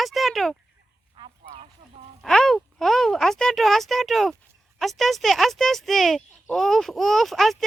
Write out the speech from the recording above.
আস্তে হাঁটো। আও আও, আস্তে হাঁটো, আস্তে হাঁটো, আস্তে আস্তে আস্তে আস্তে। ওফ ওফ, আস্তে।